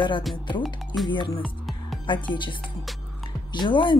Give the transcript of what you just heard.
Ратный труд и верность Отечеству. Желаем.